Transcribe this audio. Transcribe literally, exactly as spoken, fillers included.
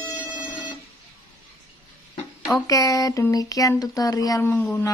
Oke, demikian tutorial menggunakan.